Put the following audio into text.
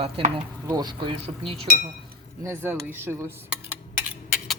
Ложкою, щоб нічого не залишилось.